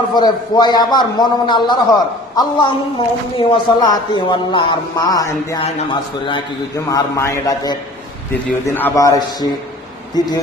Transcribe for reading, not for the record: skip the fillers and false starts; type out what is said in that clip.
ফরে ফোয়ায় আবার মনে মনে আল্লাহরে হর, "আল্লাহুম্মা উম্মি ওয়া সালাতি", ও আল্লাহ, আঁর মা এন্দি আঁই নামাজ ফরি, আঁই কি গইজ্জুম, আঁর মায়ে ডাকে। তৃতীয় দিন আবার আইস্যে, তৃতীয়